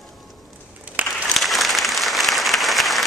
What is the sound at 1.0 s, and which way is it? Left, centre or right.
Applause, right.